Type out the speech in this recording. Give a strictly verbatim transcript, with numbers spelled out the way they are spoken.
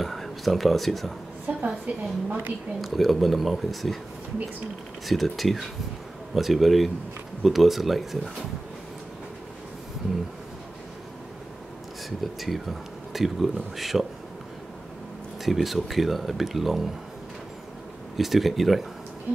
Sunflower seeds. Huh? Sunflower seed and multigrain. Okay, open the mouth and see. Mix. See the teeth. Must be very good towards the light. Yeah. Mm. See the teeth. Huh? Teeth good, huh? Short. Teeth is okay, lah, a bit long. You still can eat, right?